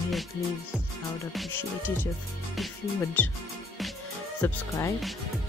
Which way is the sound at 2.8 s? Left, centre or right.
Left.